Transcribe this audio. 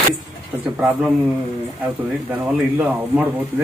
కొంచెం ప్రాబ్లం అవుతుంది, దానివల్ల ఇల్లు అమ్మడిపోతుంది.